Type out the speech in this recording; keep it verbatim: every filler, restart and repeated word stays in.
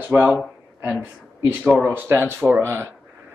As well, and each corridor stands for a.